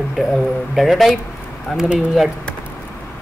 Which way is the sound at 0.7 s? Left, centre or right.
Centre.